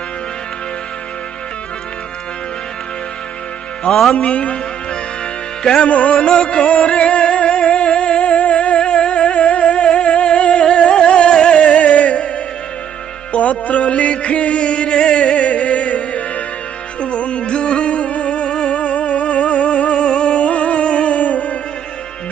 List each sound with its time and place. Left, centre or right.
4.1 s a man's voice: left
5.6 s music: centre
5.9 s music: left
6.1 s music: left
13.3 s a sound: left
17.0 s music: left